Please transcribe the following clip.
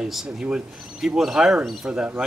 And people would hire him for that, right?